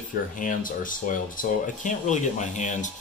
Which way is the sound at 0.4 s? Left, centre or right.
Left.